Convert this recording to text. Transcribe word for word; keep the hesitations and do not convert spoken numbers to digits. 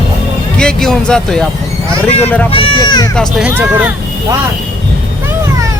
Cake घेऊन जातोय आपण. रेग्युलर आपण केक नेत असतो ह्यांच्याकडून. हा.